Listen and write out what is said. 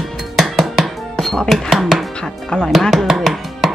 เขาเอาไปทำผัดอร่อยมากเลย